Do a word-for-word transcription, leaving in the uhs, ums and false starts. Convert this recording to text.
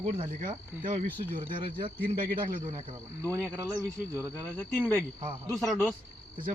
लागवड झाली का तेव्हा वीस झिरो तेराच्या तीन बॅगी टाकल्या दोन एकराला. दोन एकराला वीस वीस झिरो तेराच्या तीन बॅगी. हा हा. दुसरा डोस? त्याच्या.